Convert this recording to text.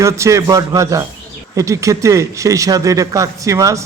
হচ্ছে বট ভাজা, এটি খেতে সেই স্বাদ। এটা কাকচি মাছ।